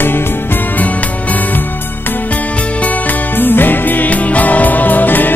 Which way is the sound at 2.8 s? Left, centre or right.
Left.